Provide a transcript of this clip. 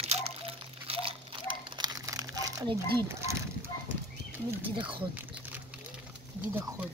أنا اديله، مد إيدك خد، مد إيدك خد.